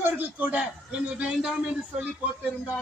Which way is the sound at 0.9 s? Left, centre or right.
Centre.